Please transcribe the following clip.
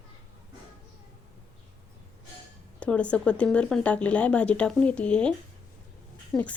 थोडंसं कोथिंबीर पण टाकलेलं आहे, भाजी टाकून घेतलेली आहे. मिक्स.